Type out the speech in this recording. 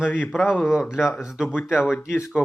Нові правила для здобуття водійського.